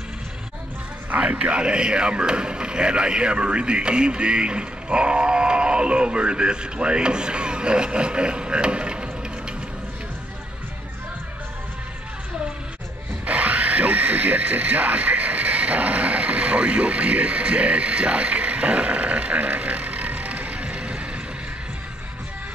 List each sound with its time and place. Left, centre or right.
1.1 s speech: right
13.2 s music: right